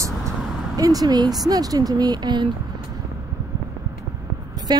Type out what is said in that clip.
Into me, snatched into me, and found.